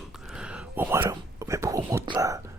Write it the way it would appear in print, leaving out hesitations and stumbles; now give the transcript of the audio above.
Umarım ve bu umutla.